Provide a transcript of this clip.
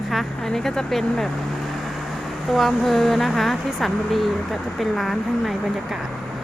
ค่ะ อันนี้ก็จะเป็นแบบ ตัวอำเภอนะคะ ที่สรรบุรีก็จะเป็นร้านข้างในบรรยากาศ